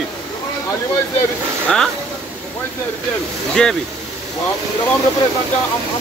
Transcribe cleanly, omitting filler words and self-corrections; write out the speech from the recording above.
Ah, li mooy G bi. Ah. Mooy G bi, G bi. G bi. Waaw, dafa am représentant am.